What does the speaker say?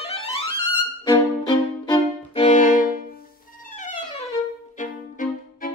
(no speech)